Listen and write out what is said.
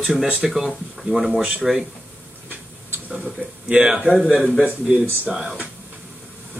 Too mystical? You want it more straight? Sounds okay. Yeah. Kind of that investigative style.